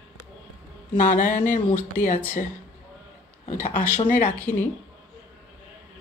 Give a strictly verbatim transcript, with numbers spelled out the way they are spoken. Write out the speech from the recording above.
নারায়ণের মূর্তি আছে, ওটা আসনে রাখিনি।